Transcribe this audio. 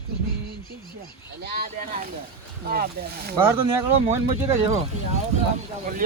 બહાર તો નીકળો, મોહન મચી રહ્યો.